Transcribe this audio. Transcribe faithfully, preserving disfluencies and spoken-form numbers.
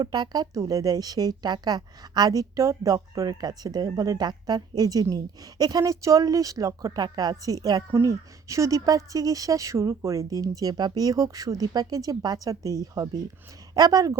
টাকা তুলে দেয়। সেই টাকা আদিত্য ডক্টরের কাছে দেয়, বলে ডাক্তার এই যে নিন, এখানে চল্লিশ লক্ষ টাকা আছে, এখনই সুদীপার চিকিৎসা শুরু করে দিন, যেভাবেই হোক সুদীপাকে যে বাঁচাতেই হবে। এবার।